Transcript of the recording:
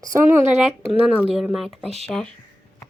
Son olarak bundan alıyorum arkadaşlar.